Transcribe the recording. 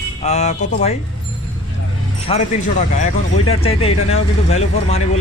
কত ভাই? 350 টাকা। এখন ওইটার চাইতে এটা নেওয়া কিন্তু value for money বলে।